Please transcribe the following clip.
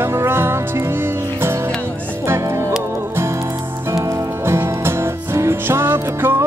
Come around here expecting votes. See you chop the.